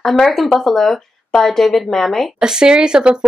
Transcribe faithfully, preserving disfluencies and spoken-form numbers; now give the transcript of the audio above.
American Buffalo by David Mamet, a series of